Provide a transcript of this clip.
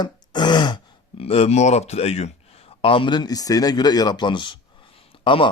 Mu'raptır eyyün. Amilin isteğine göre i'raplanır. Ama